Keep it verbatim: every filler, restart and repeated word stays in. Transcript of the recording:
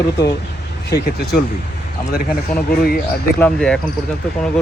গরু তো সেই ক্ষেত্রে চলবেই। আমাদের এখানে কোনো গরুই দেখলাম যে এখন পর্যন্ত কোনো গরু।